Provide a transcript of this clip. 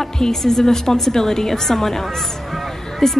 Peace is the responsibility of someone else. This